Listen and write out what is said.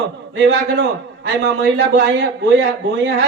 ने वागनो. આય માં મહિલા બોયા.